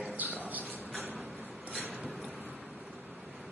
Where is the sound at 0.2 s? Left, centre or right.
Right.